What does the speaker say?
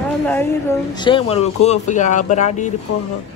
Later. She didn't want to record for y'all, but I did it for her.